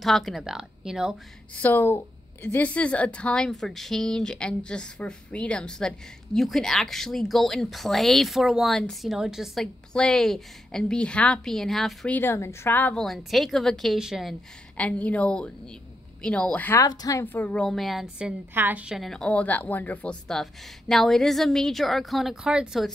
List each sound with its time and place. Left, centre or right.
0.0 s a woman's voice: centre
1.5 s a woman's voice: left; by 9.7 s centre
9.9 s a woman's voice: centre
11.5 s a woman's voice: centre
12.1 s speech: left
12.9 s a woman's voice: centre
14.8 s a woman's voice: centre
16.7 s speech: left
17.2 s speech: left
17.6 s a woman's voice: centre
18.5 s a woman's voice: right
18.9 s a woman's voice: centre
19.1 s speech: centre
20.9 s a woman's voice: centre